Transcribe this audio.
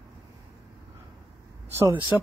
So that